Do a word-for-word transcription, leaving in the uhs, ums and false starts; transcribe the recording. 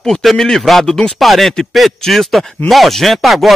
Por ter me livrado de uns parentes petistas, nojento agora.